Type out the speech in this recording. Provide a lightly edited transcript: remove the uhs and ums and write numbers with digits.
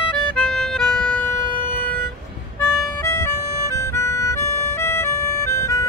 (no speech)